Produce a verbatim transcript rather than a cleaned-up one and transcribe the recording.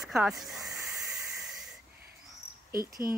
Costs eighteen.